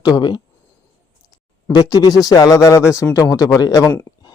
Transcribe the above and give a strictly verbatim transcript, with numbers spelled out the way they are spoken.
হবে। ব্যক্তি বিশেষে আলাদা আলাদা সিমটম হতে পারে এবং।